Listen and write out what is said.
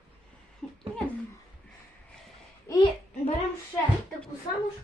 Я не знаю. І беремо ще таку саму.